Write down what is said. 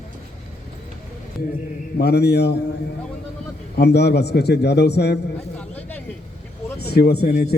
माननीय आमदार भास्कर जाधव साहेब, शिवसेनेचे.